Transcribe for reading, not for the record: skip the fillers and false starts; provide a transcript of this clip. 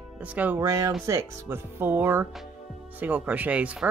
Let's go round 6 with 4 single crochets first.